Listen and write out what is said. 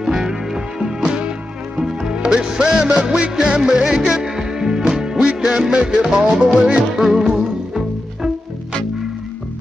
They said that we can make it, we can make it all the way through.